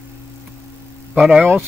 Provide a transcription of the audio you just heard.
But I also